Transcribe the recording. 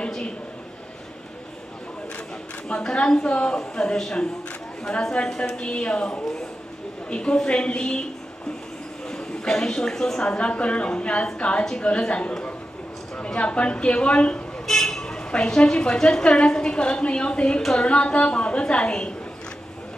आयोजित मखरांचं प्रदर्शन. मला असं वाटतं की इको फ्रेंडली गणेशोत्सव साजरा करणं हे आज काळाची गरज आहे. म्हणजे आपण केवळ पैशाची बचत करण्यासाठी करत नाही आहोत, हे करणं आता भागच आहे.